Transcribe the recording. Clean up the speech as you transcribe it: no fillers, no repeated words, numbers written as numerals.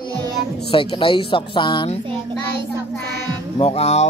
សេចក្តីសុខសាន្ត សេចក្តីសុខសាន្ត មកឲ្យ។